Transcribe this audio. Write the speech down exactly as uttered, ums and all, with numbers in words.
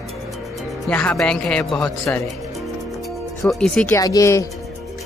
यहाँ बैंक है बहुत सारे। सो, इसी के आगे।